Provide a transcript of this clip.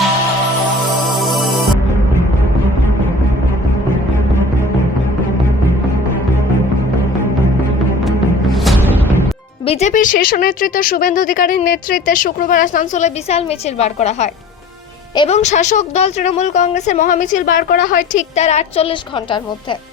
বিজেপির শীর্ষ নেতৃত্ব শুভেন্দু অধিকারীর নেতৃত্বে শুক্রবার আসানসোলে বিশাল মিছিল বার করা হয় এবং শাসক দল তৃণমূল কংগ্রেসের মহামিছিল বার করা হয় ঠিক তার 48 ঘন্টার মধ্যে।